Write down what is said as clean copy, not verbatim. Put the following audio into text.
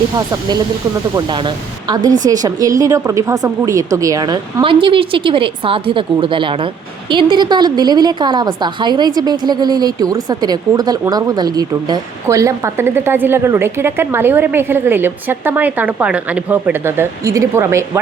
പ്രതിഭാസം നിലനിൽക്കുന്നത് കൊണ്ടാണ്. അതിനുശേഷം എൽനിനോ പ്രതിഭാസം കൂടി എത്തുകയാണ്. മഞ്ഞുവീഴ്ചയ്ക്ക് വരെ സാധ്യത കൂടുതലാണ്. എന്നിരുന്നാലും നിലവിലെ കാലാവസ്ഥ ഹൈറേഞ്ച് മേഖലകളിലെ ടൂറിസത്തിന് കൂടുതൽ ഉണർവ് നൽകിയിട്ടുണ്ട്. കൊല്ലം, പത്തനംതിട്ട ജില്ലകളുടെ കിഴക്കൻ മലയോര മേഖലകളിലും ശക്തമായ തണുപ്പാണ് അനുഭവപ്പെടുന്നത്. ഇതിനു പുറമെ